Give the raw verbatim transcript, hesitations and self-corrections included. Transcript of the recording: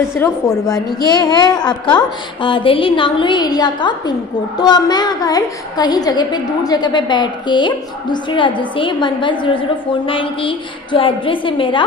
Zero four one ये है आपका दिल्ली नांगलोई एरिया का पिन कोड। तो अब मैं अगर कहीं जगह पे दूर जगह पे बैठ के दूसरे राज्य से one one zero zero four nine की जो एड्रेस है मेरा।